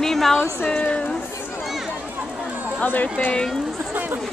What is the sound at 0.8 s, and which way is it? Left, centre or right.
Speech, left.